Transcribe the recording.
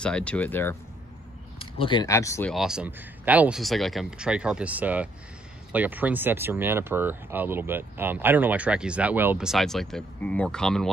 Side to it there. Looking absolutely awesome. That almost looks like a Trachycarpus, like a Princeps or Manipur a little bit. I don't know my Trachys that well, besides like the more common ones.